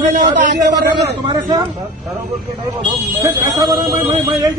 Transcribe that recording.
तुम्हारे से फिर कैसा बोला? मैं।